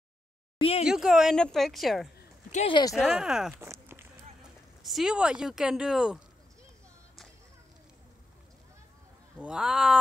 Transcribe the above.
Bien. You go in the picture. ¿Qué es esto? Yeah. See what you can do. Wow.